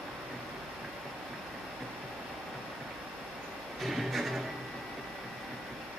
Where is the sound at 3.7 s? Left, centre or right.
Centre.